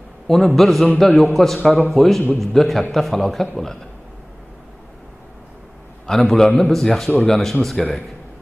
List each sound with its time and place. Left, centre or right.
0.3 s a man's voice: centre
6.0 s a man's voice: centre